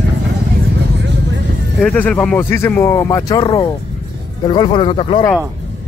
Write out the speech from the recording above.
Este es el famosísimo machorro del Golfo de Santa Clara.